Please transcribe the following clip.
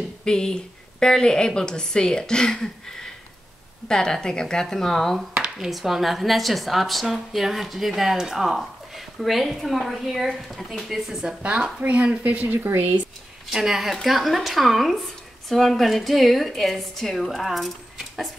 Be barely able to see it. But I think I've got them all, at least well enough. And that's just optional. You don't have to do that at all. We're ready to come over here. I think this is about 350 degrees. And I have gotten my tongs. So what I'm going to do is to, let's